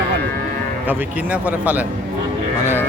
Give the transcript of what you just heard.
গাভী কিনা পরে পালেন, মানে।